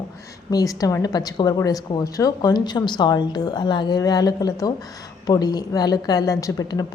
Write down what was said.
మీ ఇష్టం అండి, పచ్చి కొబ్బరి కూడా వేసుకోవచ్చు. కొంచెం సాల్ట్, అలాగే యాలకులతో పొడి, యాలక్కాయలు దంచి పెట్టిన.